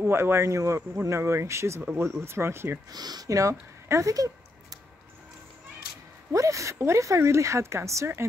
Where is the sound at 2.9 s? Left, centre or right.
Right.